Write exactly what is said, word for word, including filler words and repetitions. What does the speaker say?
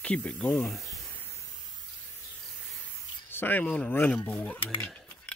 Keep it going. Same on the running board, man.